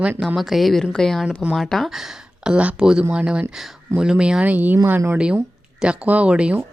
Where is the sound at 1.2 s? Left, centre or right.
Centre.